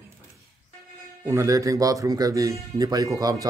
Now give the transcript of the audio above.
उन्हें latrine bathroom के भी निपाई को काम।